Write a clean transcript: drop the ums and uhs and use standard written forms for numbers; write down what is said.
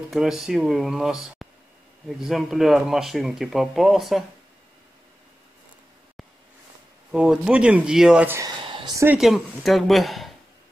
Красивый у нас экземпляр машинки попался. Вот, будем делать. С этим как бы.